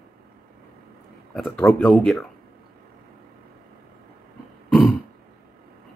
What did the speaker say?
That's a throat go getter.